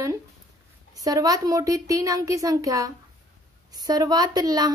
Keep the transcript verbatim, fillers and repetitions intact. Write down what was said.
सर्वात मोठी तीन अंकी संख्या सर्वात लहान.